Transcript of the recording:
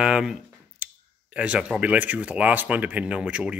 As I've probably left you with the last one, depending on which order